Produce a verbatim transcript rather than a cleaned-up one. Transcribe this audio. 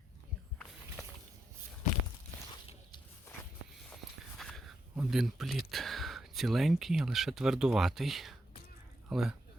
Один плід ціленький, лише твердуватий. Але